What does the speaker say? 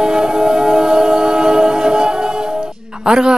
Арга.